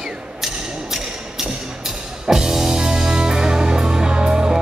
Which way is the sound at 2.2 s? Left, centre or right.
Centre.